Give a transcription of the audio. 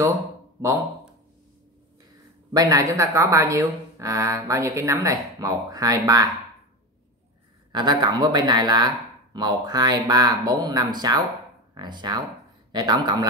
Số 4. Bên này chúng ta có bao nhiêu? Bao nhiêu cái nấm này? 1, 2, 3. Ta cộng với bên này là 1, 2, 3, 4, 5, 6. 6. Đây tổng cộng là.